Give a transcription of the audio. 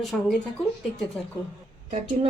সঙ্গে থাকুন, দেখতে থাকুন। তার জন্য।